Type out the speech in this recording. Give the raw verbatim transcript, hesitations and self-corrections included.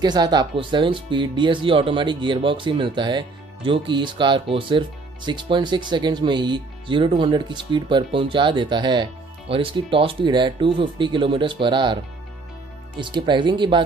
के साथ आपको seven speed D S G automatic gearbox ही मिलता है, जो कि इस कार को सिर्फ six point six seconds में ही zero two hundred की स्पीड पर पहुंचा देता है और इसकी टॉप स्पीड है two fifty kilometre per hour. इसके प्राइसिंग की बात।